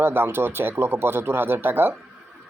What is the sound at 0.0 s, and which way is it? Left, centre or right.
Speech, right.